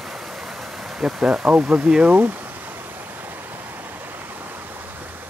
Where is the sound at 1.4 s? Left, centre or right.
Right.